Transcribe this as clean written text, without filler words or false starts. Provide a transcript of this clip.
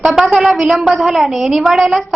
तपासाला विलंब झाल्याने निवाड्याला.